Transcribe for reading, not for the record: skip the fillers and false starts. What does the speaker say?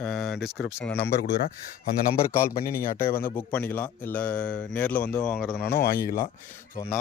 டிஸ்கிரிப்ஷனில் நம்பர் கொடுக்குறேன். அந்த நம்பருக்கு கால் பண்ணி நீங்கள் அட்டையை வந்து புக் பண்ணிக்கலாம். இல்லை நேரில் வந்து வாங்குறதுனாலும் வாங்கிக்கலாம். ஸோ.